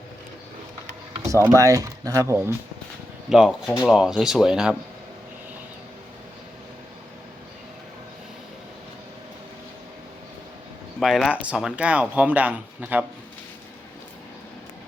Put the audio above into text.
สองใบนะครับผม ดอกโค้งหล่อสวยๆนะครับ ใบละ2,900พร้อมดังนะครับ